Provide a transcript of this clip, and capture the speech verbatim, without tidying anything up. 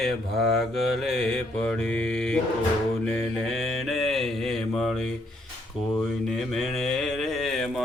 ભાગલે પડી, કોઈને લેણે મળી, કોઈને મેણે રે.